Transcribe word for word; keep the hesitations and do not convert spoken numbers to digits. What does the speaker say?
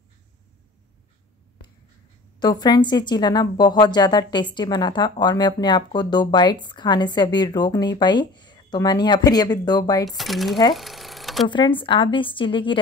तो फ्रेंड्स, ये चीला ना बहुत ज़्यादा टेस्टी बना था और मैं अपने आप को दो बाइट्स खाने से अभी रोक नहीं पाई, तो मैंने यहाँ पर ये अभी दो बाइट्स ली है। तो फ्रेंड्स, आप भी इस चीले की।